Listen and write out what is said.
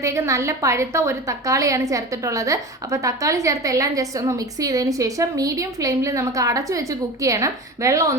നല്ല പഴുത്ത ഒരു തക്കാളിയാണ് ചേർത്തിട്ടുള്ളത്. അപ്പോൾ തക്കാളി ചേർത്ത് എല്ലാം ജസ്റ്റ് ഒന്ന് മിക്സ് ചെയ്തതിന് ശേഷം മീഡിയം ഫ്ലെയിമിൽ നമുക്ക് അടച്ചു വെച്ച് കുക്ക് ചെയ്യണം. വെള്ളം.